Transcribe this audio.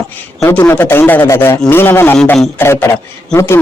135வதாக மீனவ நண்பன் திரைப்படம்.